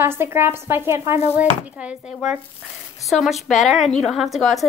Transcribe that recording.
Plastic wraps if I can't find the lid because they work so much better and you don't have to go out to